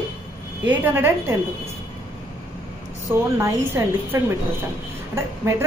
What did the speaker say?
810 rupees. So nice and different materials అండి. అంటే material.